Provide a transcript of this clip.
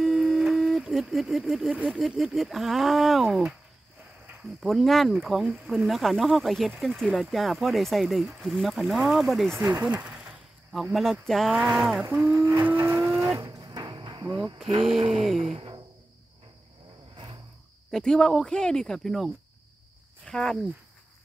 ด อึด อึด อ้าว ผลงานของเพิ่นเนาะค่ะเนาะ เฮาก็เฮ็ดจั่งซี้ล่ะจ้า พอได้ใช้ได้กินเนาะค่ะเนาะ บ่ได้ซื้อเพิ่น ออกมาแล้วจ้า ปื๊ด โอเค ก็ถือว่าโอเคดีค่ะพี่น้อง ผ่าน